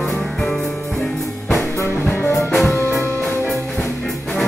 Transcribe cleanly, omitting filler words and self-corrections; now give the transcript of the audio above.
(no speech)